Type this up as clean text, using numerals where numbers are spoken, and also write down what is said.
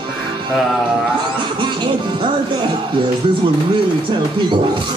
It's perfect. Yes, this will really tell people.